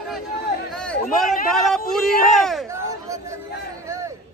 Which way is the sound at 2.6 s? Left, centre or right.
Centre.